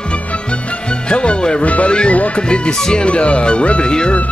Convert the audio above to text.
Hello everybody, welcome to the Hacienda. Ribbit here.